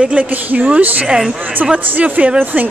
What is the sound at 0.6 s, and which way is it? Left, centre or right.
Speech, right.